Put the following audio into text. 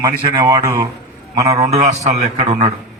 మనిషి అనేవాడు మన రెండు రాష్ట్రాల్లో ఎక్కడ ఉన్నాడు.